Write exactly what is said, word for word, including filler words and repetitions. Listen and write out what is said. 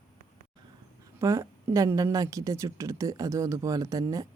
അപ്പോൾ രണ്ടെണ്ണാക്കിയിട്ട് ചുട്ടെടുത്ത് അതും അതുപോലെ തന്നെ.